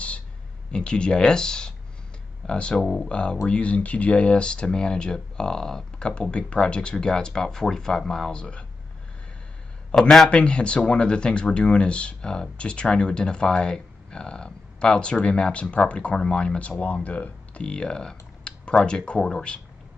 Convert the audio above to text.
In QGIS. We're using QGIS to manage a couple big projects we got. It's about 45 miles of mapping, and so one of the things we're doing is just trying to identify filed survey maps and property corner monuments along the project corridors.